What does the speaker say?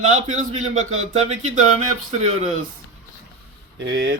Ne yapıyoruz bilin bakalım. Tabii ki dövme yapıştırıyoruz. Evet.